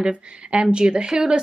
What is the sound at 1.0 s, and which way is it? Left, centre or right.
Speech, right.